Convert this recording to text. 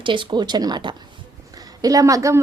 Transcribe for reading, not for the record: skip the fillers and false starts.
చేసుకోవచ్చు అనమాట. ఇలా మగ్గం.